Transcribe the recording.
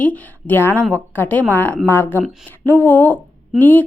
ధ్యానం ఒక్కటే మార్గం. నువ్వు నీ.